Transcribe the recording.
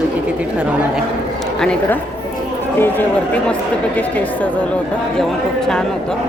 की किती ठरवणार आहे. आणि इकडं ते जे वरती मस्तपैकी स्टेज सजवलं होतं. जेवण खूप छान होतं.